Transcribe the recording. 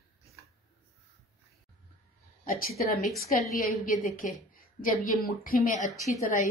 अच्छी तरह मिक्स कर लिया। ये देखें, जब ये मुट्ठी में अच्छी तरह।